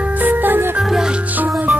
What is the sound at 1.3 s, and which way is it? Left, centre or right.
Music, right.